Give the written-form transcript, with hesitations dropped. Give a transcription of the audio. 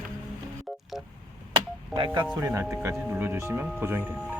딸깍 소리 날 때까지 눌러주시면 고정이 됩니다.